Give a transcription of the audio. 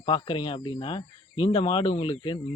பார்க்குறீங்க அப்படின்னா இந்த மாடு உங்களுக்கு.